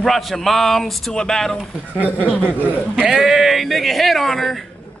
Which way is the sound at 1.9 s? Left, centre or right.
Right.